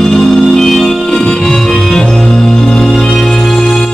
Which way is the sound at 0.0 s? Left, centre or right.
Centre.